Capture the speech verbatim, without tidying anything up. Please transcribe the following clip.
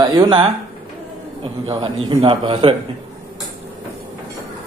Mbak Yuna. Oh, gawani Yuna bareng.